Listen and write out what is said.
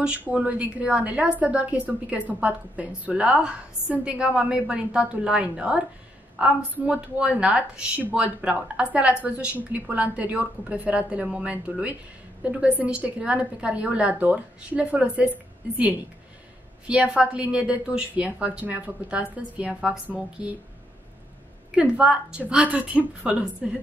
Cu unul din creioanele astea, doar că este un pic estompat cu pensula. Sunt din gama Maybelline Tattoo Liner. Am Smooth Walnut și Bold Brown. Astea le-ați văzut și în clipul anterior cu preferatele momentului, pentru că sunt niște creioane pe care eu le ador și le folosesc zilnic. Fie îmi fac linie de tuș, fie îmi fac ce mi-am făcut astăzi, fie îmi fac smoky. Cândva ceva tot timpul folosesc.